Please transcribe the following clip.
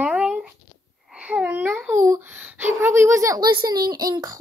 Oh no, I probably wasn't listening in